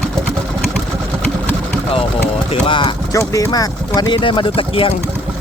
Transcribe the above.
โอ้โห ถือว่าโชคดีมาก วันนี้ได้มาดูตะเกียง